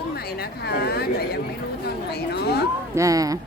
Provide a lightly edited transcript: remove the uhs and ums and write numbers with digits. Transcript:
ใหม่นะคะ แต่ยังไม่รู้ตอนไหนเนาะ จ้า